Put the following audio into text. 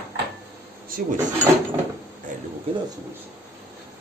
سيبه يسيح، اقلبه كده وسيبه يسيح.